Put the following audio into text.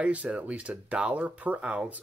At at least $1 per ounce.